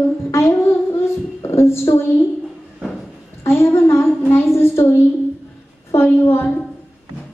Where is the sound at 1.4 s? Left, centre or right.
Left.